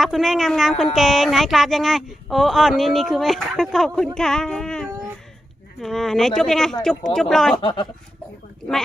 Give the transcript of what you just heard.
คุณแม่งามๆคนเก่งไหนกราบยังไง โอ้อ่อนนี่คือแม่ ขอบคุณค่ะ ไหนจุ๊บยังไง จุ๊บจุ๊บลอย ไม่